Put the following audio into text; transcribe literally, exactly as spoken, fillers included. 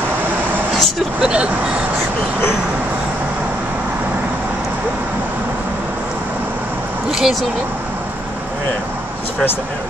You can't zoom in? Yeah, just press the arrow.